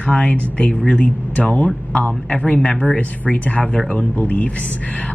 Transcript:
Kind, they really don't. Every member is free to have their own beliefs.